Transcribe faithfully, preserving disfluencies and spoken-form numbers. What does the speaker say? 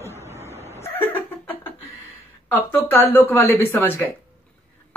अब तो काल लोक वाले भी समझ गए।